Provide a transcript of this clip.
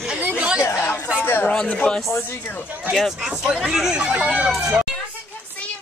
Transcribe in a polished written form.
We're on the bus. Yep.